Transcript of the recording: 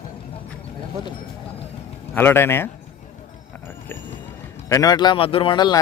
అలవాటు అయినాయా? ఓకే. రెండు మెట్ల మద్దూరు మండల్.